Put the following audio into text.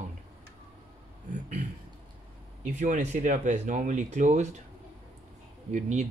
If you want to set it up as normally closed, you'd need